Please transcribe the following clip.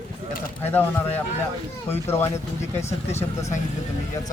याचा फायदा होणार आहे. आपल्या पवित्र वाणीतून जे काही सत्य शब्द सांगितले तुम्ही याचा.